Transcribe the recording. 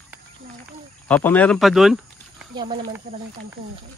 Opo, meron pa doon. Yaman naman sa baling kampong ko.